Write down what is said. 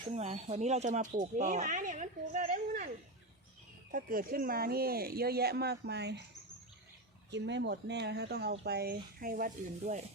ขึ้นมา วันนี้เราจะมาปลูกต่อ นี่มาเนี่ยมันปลูกแล้วได้หมูนั่น ถ้าเกิดขึ้นมานี่เยอะแยะมากมาย กินไม่หมดแน่นะคะ ต้องเอาไปให้วัดอื่นด้วย